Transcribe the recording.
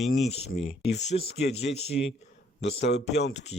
Nićmi. I wszystkie dzieci dostały piątki.